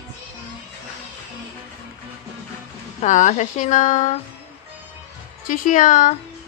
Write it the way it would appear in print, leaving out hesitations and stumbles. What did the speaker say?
好，小心哦，继续啊。